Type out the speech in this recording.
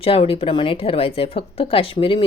आवडीप्रमाणे ठरवायचं आहे. फक्त काश्मीरी.